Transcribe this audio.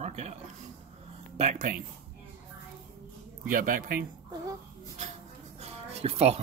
Rock out. Back pain. You got back pain? Mm-hmm. You're falling.